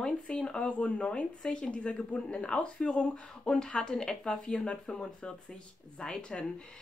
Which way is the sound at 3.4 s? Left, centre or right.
Centre.